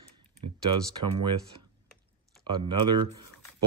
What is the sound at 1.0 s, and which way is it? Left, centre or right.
Speech, right.